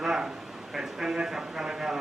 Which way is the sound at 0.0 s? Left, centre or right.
Centre.